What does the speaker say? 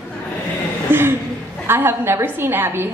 I have never seen Abby.